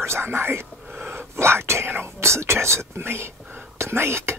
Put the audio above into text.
On my vlog channel suggested me to make.